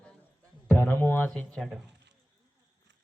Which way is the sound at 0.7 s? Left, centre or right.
Left.